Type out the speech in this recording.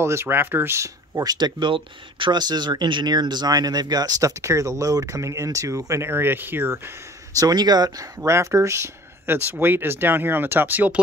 This rafters or stick built. Trusses are engineered and designed, and they've got stuff to carry the load coming into an area here. So when you got rafters, its weight is down here on the top sill.